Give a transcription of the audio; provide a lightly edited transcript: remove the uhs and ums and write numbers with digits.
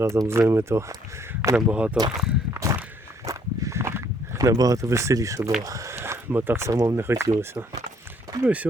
Разом з ними, то набагато, набагато веселіше було, бо так самому не хотілося. Ну і все.